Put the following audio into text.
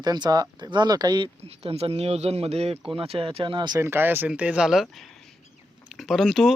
त्यांचा ते झालं काही त्यांचं नियोजनमध्ये कोणाच्या याच्यानं असेल, काय असेल ते झालं, परंतु.